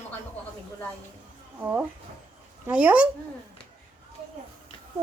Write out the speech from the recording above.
Makano ko kami gulayin. Oh. Ngayon?